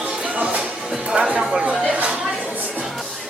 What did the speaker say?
따뜻한 걸로.